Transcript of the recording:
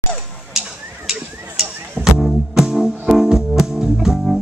(no speech)